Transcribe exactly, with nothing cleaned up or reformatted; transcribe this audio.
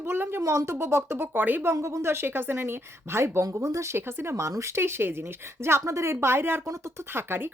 বললাম যে মন্তব্য বক্তব্য করেই বঙ্গবন্ধু আর শেখ হাসিনা নিয়ে। ভাই, বঙ্গবন্ধু আর শেখ হাসিনা মানুষটাই সেই জিনিস যে আপনাদের এর বাইরে আর কোনো তথ্য থাকারই।